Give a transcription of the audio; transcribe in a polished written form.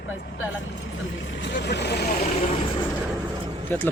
तुटायला लागली. त्यातलं.